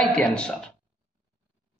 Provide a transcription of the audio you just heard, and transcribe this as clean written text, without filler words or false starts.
Right answer.